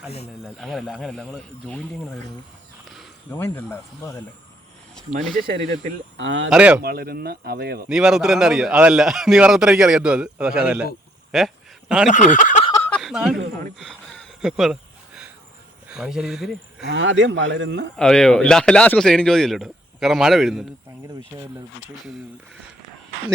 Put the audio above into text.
അല്ല അല്ല അല്ല, അങ്ങനല്ല, അങ്ങനല്ല. നമ്മൾ ജോയിന്റ് എങ്ങനെ വരുന്നത്? ജോയിന്റ് അല്ല സംഭവം, അതല്ല. മനുഷ്യ ശരീരത്തിൽ ആദ്യം അറിയോ? വളരുന്ന അവയവം. നീ വേറെ ഉത്തരം എന്താ അറിയോ? അതല്ല, നീ വേറെ ഉത്തരം എനിക്കറിയാം അത്. പക്ഷെ അതല്ല. ഏ, നാണിക്കൂ. പറ. മനുഷ്യ ശരീരത്തിൽ ആദ്യം വളരുന്ന അറിയോ? ലാസ്റ്റ് ക്വസ്റ്റ്യൻ, എനിക്ക് ചോദ്യമില്ല കേട്ടോ, കാരണം മഴ വീഴുന്നുണ്ട്. ഭയങ്കര വിഷയമല്ല, വിഷയം.